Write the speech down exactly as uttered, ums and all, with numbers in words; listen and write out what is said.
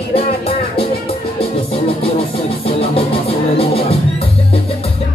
Yo solo quiero sexo, el amor pasó de moda.